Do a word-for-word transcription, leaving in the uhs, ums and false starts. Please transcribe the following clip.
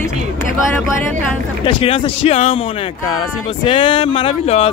E agora bora entrar nessa... E as crianças te amam, né, cara? Assim, você é maravilhosa.